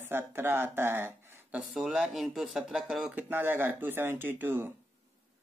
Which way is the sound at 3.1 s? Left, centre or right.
Right.